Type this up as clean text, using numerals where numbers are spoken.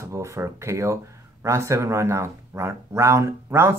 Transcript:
For KO. Round 7, round 9, round.